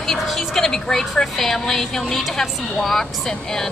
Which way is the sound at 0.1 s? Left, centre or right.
Centre.